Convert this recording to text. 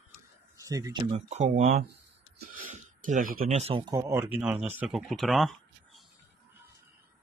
Tutaj widzimy koła. Tyle, że to nie są koła oryginalne z tego kutra.